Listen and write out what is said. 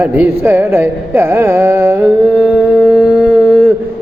அணிசடைய.